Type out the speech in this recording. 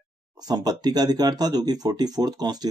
संपत्ति का अधिकार था, जो कि 44th.